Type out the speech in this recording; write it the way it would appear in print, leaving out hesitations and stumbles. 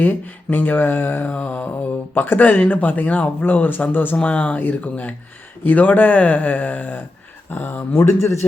நீங்கள் பக்கத்தில் நின்று பார்த்தீங்கன்னா அவ்வளோ ஒரு சந்தோஷமாக இருக்குங்க. இதோட முடிஞ்சிருச்சு.